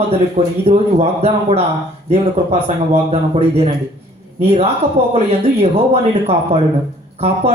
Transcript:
మొదలుకొని ఇది రోజు వాగ్దానం కూడా, దేవుని కృపా సంఘం వాగ్దానం కూడా ఇదేనండి. నీ రాకపోకలు యందు యెహోవా నిన్ను కాపాడును.